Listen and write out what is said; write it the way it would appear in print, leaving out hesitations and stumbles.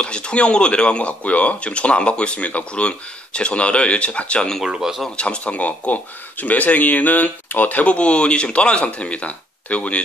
다시 통영으로 내려간 것 같고요. 지금 전화 안 받고 있습니다. 굴은 제 전화를 일체 받지 않는 걸로 봐서 잠수 탄 것 같고, 지금 매생이는 대부분이 지금 떠난 상태입니다. 대부분이.